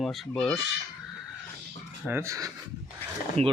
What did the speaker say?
মাস বয়স। আর।